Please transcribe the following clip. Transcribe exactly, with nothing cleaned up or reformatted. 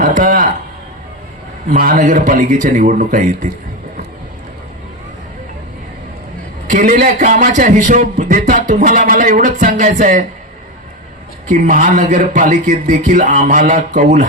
आता महानगरपालिकेच्या निवडणुका येतील. केलेल्या कामाचा हिशोब देता तुम्हाला मला एवढंच सांगायचं आहे की महानगरपालिकेत देखील आम्हाला कौल.